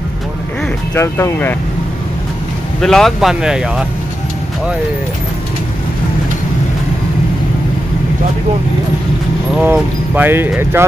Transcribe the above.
चलता हूँ मैं, व्लॉग बन रहा है यार। ओए चाबी कौन सी है? ओ भाई।